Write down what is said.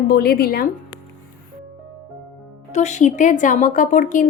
বলে দিলাম। তো শীতের জামা কাপড় কিন্তু।